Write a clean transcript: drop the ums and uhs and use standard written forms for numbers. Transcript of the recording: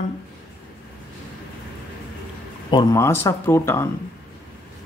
और mass of proton.